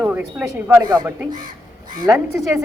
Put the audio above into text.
Explanation ఇవ్వాలి కాబట్టి lunch చేసే.